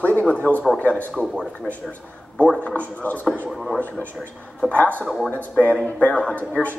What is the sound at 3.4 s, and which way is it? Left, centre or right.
Speech, centre.